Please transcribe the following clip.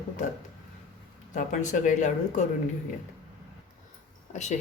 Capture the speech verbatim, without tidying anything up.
होतात. तर आपण सगळे लाडू करून घेऊयात. असे.